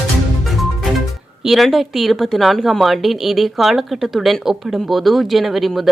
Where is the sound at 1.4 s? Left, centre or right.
Centre.